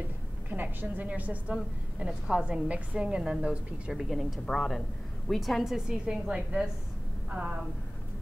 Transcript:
Connections in your system, and it's causing mixing, and then those peaks are beginning to broaden. We tend to see things like this.